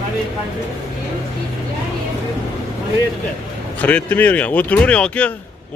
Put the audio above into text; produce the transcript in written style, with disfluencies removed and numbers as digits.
47 ming yurgan. O'tiravering, aka.